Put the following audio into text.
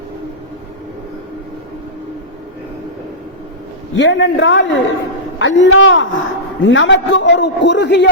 ஏனென்றால் அல்லாஹ் நமக்கு ஒரு குறுகிய